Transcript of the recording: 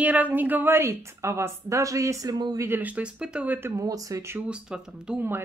Не говорит о вас, даже если мы увидели, что испытывает эмоции, чувства, там, думает.